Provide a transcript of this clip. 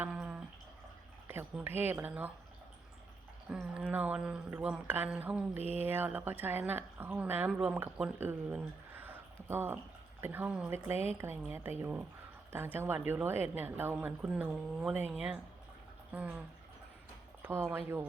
ำแถวกรุงเทพอะแล้วเนาะ นอนรวมกันห้องเดียว แล้วก็ใช้นะห้องน้ำรวมกับคนอื่น แล้วก็เป็นห้องเล็กๆอะไรเงี้ย แต่อยู่ต่างจังหวัดอยู่ร้อยเอ็ดเนี่ย เราเหมือนคุณหนูอะไรเงี้ย พอมาอยู่